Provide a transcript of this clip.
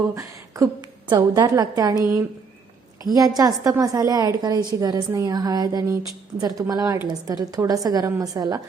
खूप चवदार लागते आणि यात जास्त मसाले ॲड करायची गरज नाही आहे. हळद आणि जर तुम्हाला वाटलंच तर थोडासा गरम मसाला.